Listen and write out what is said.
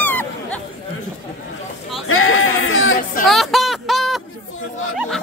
Yes!